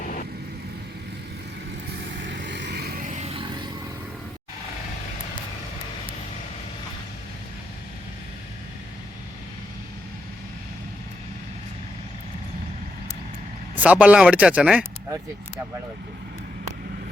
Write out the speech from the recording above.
சாப்பாடுலாம் வடிச்சாச்சானே? வடிச்சு, சாப்பாடு வச்சு.